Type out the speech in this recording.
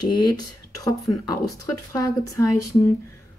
Steht Tropfenaustritt, Fragezeichen.